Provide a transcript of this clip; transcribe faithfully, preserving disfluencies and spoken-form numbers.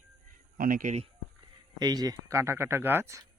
অনেকেরই। এই যে কাটা কাটা গাছ।